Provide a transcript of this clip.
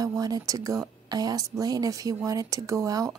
I asked Blaine if he wanted to go out.